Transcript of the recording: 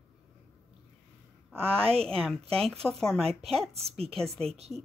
I am thankful for my pets because they keep